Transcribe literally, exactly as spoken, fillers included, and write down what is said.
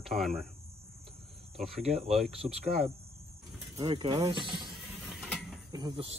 Timer. Don't forget, like, subscribe. All right, guys, we have the